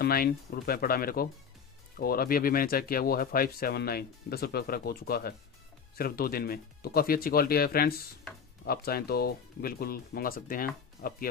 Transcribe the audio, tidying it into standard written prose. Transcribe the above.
9 रुपये पड़ा मेरे को, और अभी अभी मैंने चेक किया वो है 579, 10 रुपये फ़र्क हो चुका है सिर्फ 2 दिन में। तो काफ़ी अच्छी क्वालिटी है फ्रेंड्स, आप चाहें तो बिल्कुल मंगा सकते हैं आपकी।